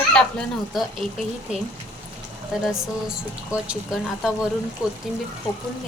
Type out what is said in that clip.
टाकलं नव्हतं एकही थेंब. तर असं सुकं चिकन आता वरून कोथिंबीर थोपून.